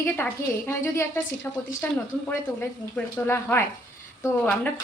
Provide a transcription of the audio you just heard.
দিকে তাকিয়ে এখানে যদি একটা শিক্ষা প্রতিষ্ঠান নতুন করে তোলা হয় তো আমরা।